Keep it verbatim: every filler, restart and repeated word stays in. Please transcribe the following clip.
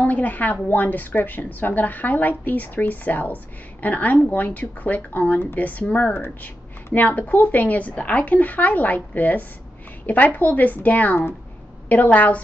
Only gonna have one description. So I'm gonna highlight these three cells and I'm going to click on this merge. Now the cool thing is that I can highlight this. If I pull this down, it allows